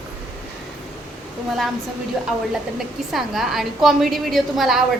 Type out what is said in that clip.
तुम्हाला आमचा व्हिडिओ आवडला तर नक्की सांगा आणि कॉमेडी व्हिडिओ तुम्हाला आवड.